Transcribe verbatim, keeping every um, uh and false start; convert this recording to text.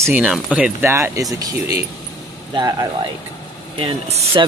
Seen them. Okay, that is a cutie. That I like. And seven.